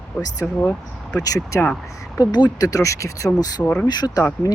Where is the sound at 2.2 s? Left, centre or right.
Left.